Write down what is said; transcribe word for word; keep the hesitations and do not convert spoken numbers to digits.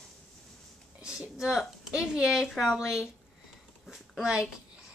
The E P A probably, like,